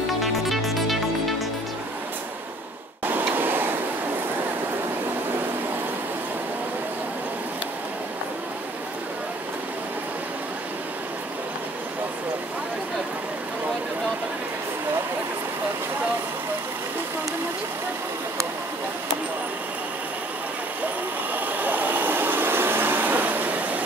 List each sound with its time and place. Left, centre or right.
0.2 s music: centre
3.3 s a sound: right
21.3 s vehicle: right